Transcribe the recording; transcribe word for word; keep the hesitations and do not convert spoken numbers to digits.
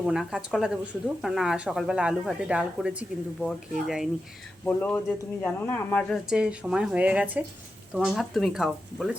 না, কাঁচকলা দেবো শুধু, কারণ সকালবেলা আলু ভাতে ডাল করেছি, কিন্তু বর খেয়ে যায়নি। বললো যে তুমি জানো না আমার হচ্ছে সময় হয়ে গেছে, তোমার ভাত তুমি খাও বলে।